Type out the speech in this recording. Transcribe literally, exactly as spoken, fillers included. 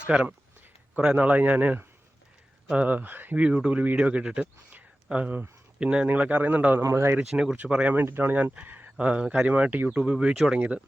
നമസ്കാരം. കുറേ നാളായി ഞാൻ യൂട്യൂബിൽ വീഡിയോ ഒക്കെ ഇട്ടിട്ട്. ആ, പിന്നെ നിങ്ങളൊക്കെ അറിയുന്നുണ്ടാവും, നമ്മൾ ഹൈറിച്ചിനെ കുറിച്ച് പറയാൻ വേണ്ടിയിട്ടാണ് ഞാൻ ആ, കാര്യമായിട്ട് യൂട്യൂബ് ഉപയോഗിച്ച് തുടങ്ങിയത്.